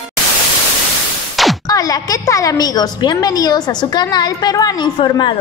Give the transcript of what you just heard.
Hola, ¿qué tal amigos? Bienvenidos a su canal Peruano Informado.